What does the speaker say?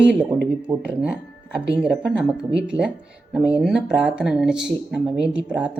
கோயிலில் கொண்டு போய் போட்டுருங்க. அப்படிங்கிறப்ப நமக்கு வீட்டில் நம்ம என்ன பிரார்த்தனை நினச்சி நம்ம வேண்டி பிரார்த்தனை.